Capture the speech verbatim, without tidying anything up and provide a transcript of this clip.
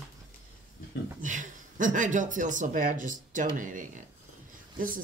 I don't feel so bad just donating it. This is.